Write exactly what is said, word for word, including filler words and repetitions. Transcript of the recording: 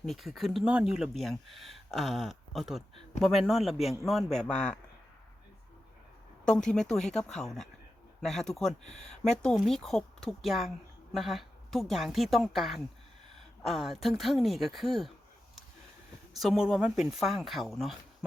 นี่คือขึ้นนอนอยู่ระเบียง เอ่อเอาโทษบ่แม่นนอนระเบียงนอนแบบว่า ตรงที่แม่ตู้เฮ็ดกับข้าวน่ะ นะคะ ทุกคนแม่ตู้มีครบทุกอย่างนะคะ ทุกอย่างที่ต้องการ เอ่อเทิงๆนี่ก็คือ สมมุติว่ามันเป็นฟางข้าวเนาะ